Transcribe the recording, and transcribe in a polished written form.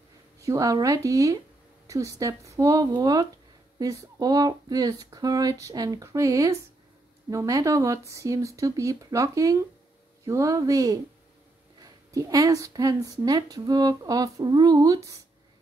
You are ready to step forward with courage and grace, no matter what seems to be blocking your way. The aspen's network of roots